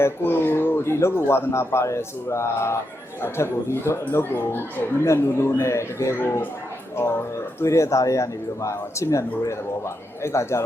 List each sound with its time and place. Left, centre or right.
0.0 s speech: left
7.6 s a man's voice: left